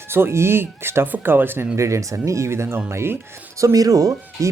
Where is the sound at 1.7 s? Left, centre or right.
Right.